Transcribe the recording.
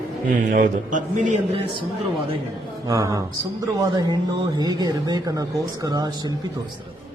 ಹೌದು. ಪದ್ಮಿನಿ ಅಂದ್ರೆ ಸುಂದರವಾದ ಹೆಣ್ಣು. ಹಾ ಹಾ ಸುಂದರವಾದ ಹೆಣ್ಣು ಹೇಗೆ ಇರ್ಬೇಕನ್ನೋಕ್ಕೋಸ್ಕರ ಶಿಲ್ಪಿ ತೋರಿಸಿರೋದು.